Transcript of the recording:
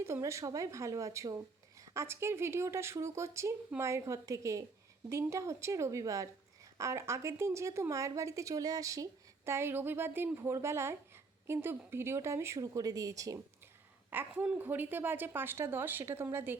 তোমরা সবাই ভালো আছো। আজকের ভিডিওটা শুরু করছি মায়ের ঘর থেকে। দিনটা হচ্ছে রবিবার, আর আগের দিন যেহেতু মায়ের বাড়িতে চলে আসি, তাই রবিবার দিন ভোরবেলায় কিন্তু ভিডিওটা আমি শুরু করে দিয়েছি। এখন ঘড়িতে বাজে 5:10, সেটা তোমরা।